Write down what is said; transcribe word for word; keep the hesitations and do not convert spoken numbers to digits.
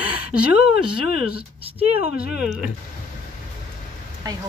جوج جوج شتيهم جوج. I hope.